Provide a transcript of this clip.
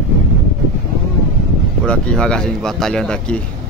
Por aqui devagarzinho, batalhando aqui.